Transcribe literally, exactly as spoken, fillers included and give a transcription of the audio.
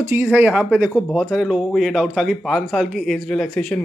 चीज़ है यहाँ पे देखो, बहुत सारे लोगों को ये डाउट था कि पाँच साल की एज रिलैक्सेशन।